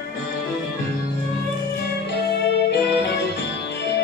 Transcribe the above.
(no speech)